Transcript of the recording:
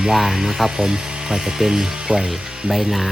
ว่านะครับผมก็จะเป็นกล้วยใบหนา